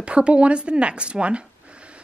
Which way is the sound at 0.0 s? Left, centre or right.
Right.